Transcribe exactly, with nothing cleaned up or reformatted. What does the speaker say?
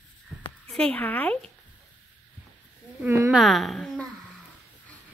Say hi. Ma. Ma.